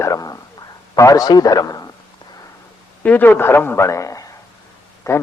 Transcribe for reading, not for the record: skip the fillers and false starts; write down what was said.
دھرم، پارسی دھرم، ایہہ جو دھرم بنے۔